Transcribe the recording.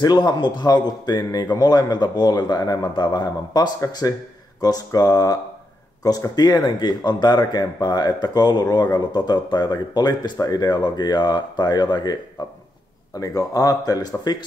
Silloinhan mut haukuttiin niinku molemmilta puolilta enemmän tai vähemmän paskaksi, koska tietenkin on tärkeämpää, että kouluruokailu toteuttaa jotakin poliittista ideologiaa tai jotakin niinku aatteellista.